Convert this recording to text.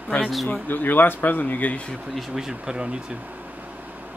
My next one. Your last present you get, we should put it on YouTube.